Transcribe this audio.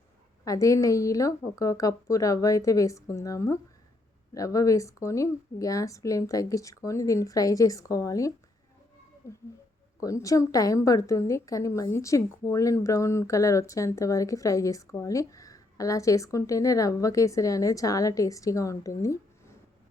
అదే నెయ్యిలో ఒక కప్పు రవ్వ అయితే వేసుకుందాము. రవ్వ వేసుకొని గ్యాస్ ఫ్లేమ్ తగ్గించుకొని దీన్ని ఫ్రై చేసుకోవాలి. కొంచెం టైం పడుతుంది, కానీ మంచి golden brown colour వచ్చేంత వరకు ఫ్రై చేసుకోవాలి. అలా చేసుకుంటేనే రవ్వ కేసరి అనేది చాలా టేస్టీగా ఉంటుంది.